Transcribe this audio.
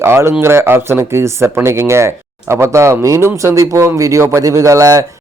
ஆளுங்கிற ஆப்ஷனுக்கு செட் பண்ணிக்கோங்க. அப்போ தான் மீண்டும் சந்திப்போம் வீடியோ பதிவுகளை.